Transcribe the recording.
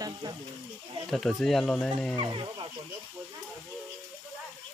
Coj rau txwb yaj loj ne ne.